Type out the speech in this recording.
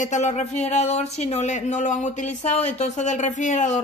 Métalo al refrigerador si no lo han utilizado. Entonces del refrigerador.